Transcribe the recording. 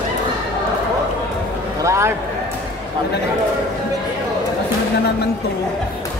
Tara, Art. Kasunod na naman to.